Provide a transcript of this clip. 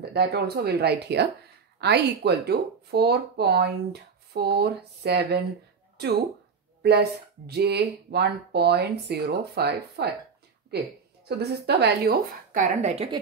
That also we'll write here. I equal to 4.472 plus J 1.055. Okay, so this is the value of current I. Okay.